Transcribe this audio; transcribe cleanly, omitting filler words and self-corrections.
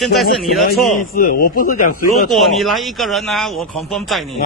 现在是你的错。意思，我不是讲谁的错。如果你来一个人啊，我 confirm 载你。